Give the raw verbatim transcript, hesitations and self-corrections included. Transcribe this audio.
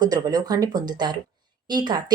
ధ్రువలోకాన్ని పొందుతారు. ఈ కార్తీక.